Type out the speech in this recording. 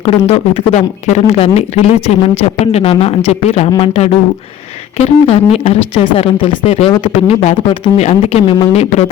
ఎక్కడుందో వెతుకుదాం, కిరణ్ గారిని రిలీజ్ చేయమని చెప్పండి నాన్న అని చెప్పి రామ్ అంటాడు. కిరణ్ గారిని అరెస్ట్ చేశారని తెలిస్తే రేవతి పిన్ని బాధపడుతుంది, అందుకే మిమ్మల్ని.